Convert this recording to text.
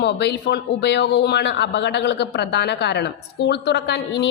Mobile phone ഉപയോഗവുമാണ് അപകടങ്ങൾക്ക് പ്രധാന കാരണം. സ്കൂൾ തുറക്കാൻ ഇനി